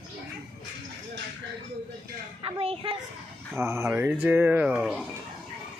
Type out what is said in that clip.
আর এই যে।